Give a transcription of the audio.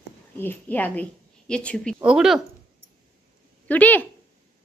ये आ गई, ये छुपी। ओगड़ो क्यूटी।